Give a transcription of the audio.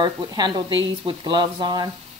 Handle these with gloves on.